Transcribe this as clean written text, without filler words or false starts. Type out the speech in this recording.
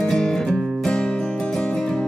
(no speech)